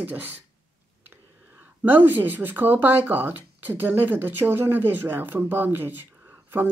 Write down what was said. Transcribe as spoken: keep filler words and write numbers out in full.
Exodus. Moses was called by God to deliver the children of Israel from bondage, from